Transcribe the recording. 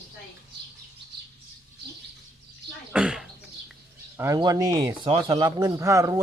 งวดนี้ ส.สลับเงินพาร